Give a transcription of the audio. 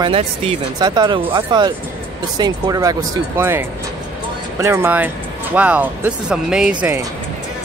That's Stevens. I thought the same quarterback was still playing. But never mind. Wow, this is amazing.